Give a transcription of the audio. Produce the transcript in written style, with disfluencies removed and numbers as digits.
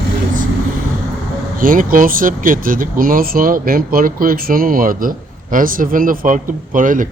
Yeni konsept getirdik. Bundan sonra benim para koleksiyonum vardı. Her seferinde farklı bir parayla.